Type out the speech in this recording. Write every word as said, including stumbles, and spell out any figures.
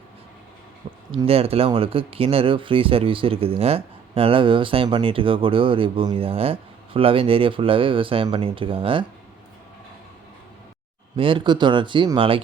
இந்த இடத்துல உங்களுக்கு கிணறு ஃப்ரீ சர்வீஸ் இருக்குதுங்க. நல்லா விவசாயம் பண்ணிகிட்டு இருக்கக்கூடிய ஒரு பூமி தாங்க. ஃபுல்லாகவே இந்த ஏரியா ஃபுல்லாகவே விவசாயம் பண்ணிகிட்ருக்காங்க. மேற்கு தொடர்ச்சி மலை.